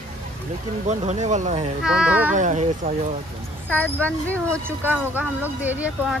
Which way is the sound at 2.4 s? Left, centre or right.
Right.